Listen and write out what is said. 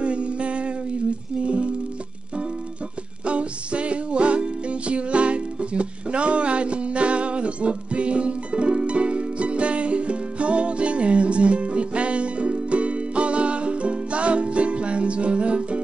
And married with me. Oh, say what you like to know right now that we'll be someday holding hands in the end. All our lovely plans will have.